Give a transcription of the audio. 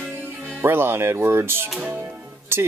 Braylon Edwards, T.